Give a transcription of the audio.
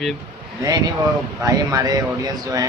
नहीं, वो भाई हमारे ऑडियंस जो हैं।